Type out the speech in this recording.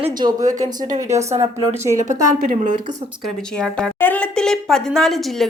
Job വേക്കൻസിയുടെ വീഡിയോസാണ് upload ചെയ്യൽ. അപ്പോൾ താല്പര്യമുള്ളവർക്ക് സബ്സ്ക്രൈബ് ചെയ്യാം. കേരളത്തിലെ 14 ജില്ലകൾ.